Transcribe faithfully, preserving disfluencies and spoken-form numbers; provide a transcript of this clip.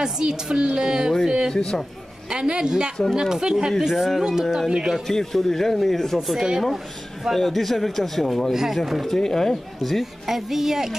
Parasites في ال Oui, c'est ça. أنا لا نقفلها بالزيوت الطبيعية. Négatif, tous les germes sont totalement désinfectation, voilà, désinfecté, hein, زيد. هذه.